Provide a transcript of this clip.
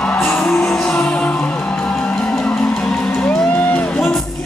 Once again.